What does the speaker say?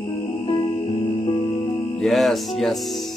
Yes, yes.